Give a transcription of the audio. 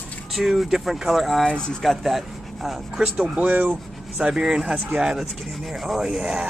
Two different color eyes. He's got that crystal blue Siberian Husky eye. Let's get in there. Oh yeah.